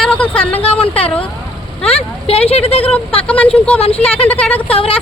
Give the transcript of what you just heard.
ఒకరు సన్నంగా ఉంటారు. పేషెంట్ దగ్గర పక్క మనిషి ఇంకో మనిషి లేకుండా కాడ.